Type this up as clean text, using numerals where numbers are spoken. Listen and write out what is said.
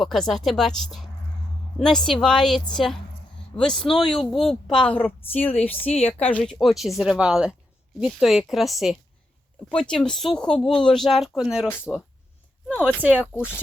Показати, бачите, насівається. Весною був пагорб цілий, всі, як кажуть, очі зривали від тої краси. Потім сухо було, жарко, не росло. Ну, оце я кущ.